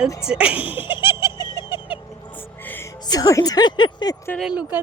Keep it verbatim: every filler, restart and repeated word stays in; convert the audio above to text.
যাচ্ছে, সোয়েটারের ভেতরে লুকা।